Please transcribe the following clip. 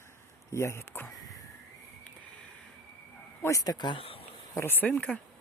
Ягідку. Ось така рослинка.